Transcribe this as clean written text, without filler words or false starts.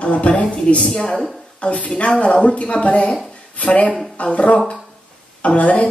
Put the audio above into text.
A la paret inicial, al final de l'última paret, farem el rock amb la dreta.